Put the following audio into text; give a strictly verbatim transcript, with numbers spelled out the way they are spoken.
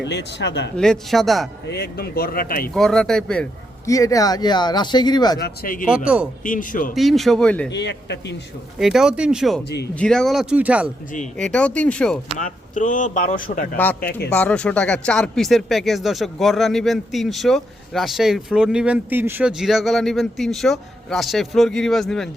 লেজ সাদা। লেজ সাদা, এই একদম গররা টাইপ। গররা টাইপের। কি এটা? ইয়া, রাজশাহী গিরিবাজ। রাজশাহী। কত? তিনশো। তিনশো বইলে। এই একটা তিনশো। এটাও তিনশো। জি। জিরাগলা চুইঠাল। জি। এটাও তিনশো। মাত্র বারোশো টাকা প্যাকেজ। বারোশো টাকা চার পিসের প্যাকেজ দর্শক। গররা নিবেন তিনশো, রাজশাহী ফ্লোর নিবেন তিনশো, জিরাগলা নিবেন তিনশো, রাজশাহী ফ্লোর গিরিবাজ নিবেন।